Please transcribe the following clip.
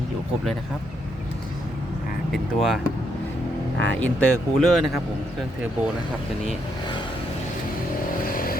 อยู่ครบเลยนะครับ เป็นตัว อินเตอร์คูลเลอร์นะครับผมเครื่องเทอร์โบนะครับตัวนี้